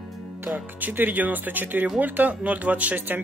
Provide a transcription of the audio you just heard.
Так, 4,94 вольта, 0,26.